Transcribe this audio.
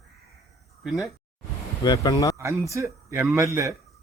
പിന്നെ വേപ്പെണ്ണ 5 ml.